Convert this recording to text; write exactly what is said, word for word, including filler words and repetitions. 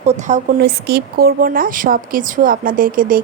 কোথাও কোনো স্কিপ করব না, সব কিছু আপনাদেরকে।